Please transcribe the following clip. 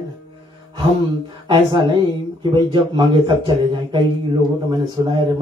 हम ऐसा नहीं कि भाई जब मांगे तब चले जाएं। कई लोगों तो मैंने सुना है।